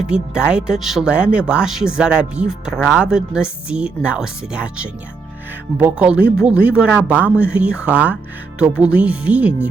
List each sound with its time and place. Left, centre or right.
0.1 s speech: centre